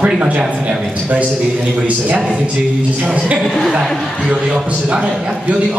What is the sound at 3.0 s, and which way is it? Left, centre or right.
Speech, right.